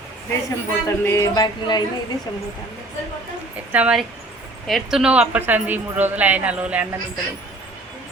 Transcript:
దేశం పోతుంది, బాకీలో అయినా దేశం పోతుంది. ఎట్లా మరి ఎడుతున్నావు? అప్పటి సంది 3 రోజులు అయినా లోలే అన్నం తింటలేవు.